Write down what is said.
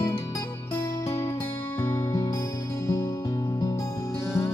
(no speech)